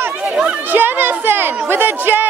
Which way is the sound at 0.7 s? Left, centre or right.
Right.